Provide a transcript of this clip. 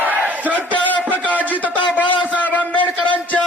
श्रद्धेय प्रकाशजी तथा बाळासाहेब आंबेडकरांच्या.